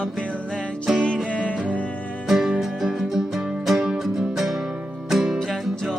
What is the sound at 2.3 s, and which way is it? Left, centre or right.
Music, centre.